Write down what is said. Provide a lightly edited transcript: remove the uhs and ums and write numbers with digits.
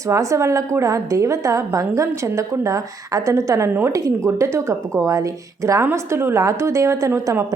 శ్వాస వల్ల కూడా దేవత భంగం చెందకుండా అతను తన నోటికి గుడ్డతో కప్పుకోవాలి. గ్రామస్తులు లాతూ దేవతను తమ